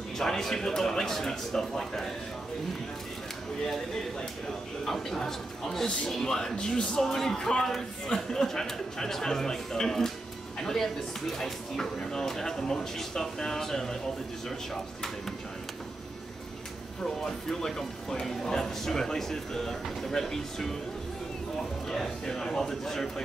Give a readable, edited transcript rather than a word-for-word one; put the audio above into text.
Chinese people don't like sweet stuff like that. I don't think almost There's so much. There's so many cards. China has like the. I know they have the sweet iced tea or whatever. No, they have the mochi stuff now. They have like all the dessert shops these days in China. Bro, I feel like I'm playing. They have the soup places, the red bean soup. You know, all the dessert places.